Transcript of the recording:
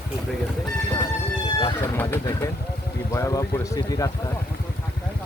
উপড়ে গেছে রাস্তার মাঝে। দেখেন কি ভয়াবহ পরিস্থিতি রাস্তার।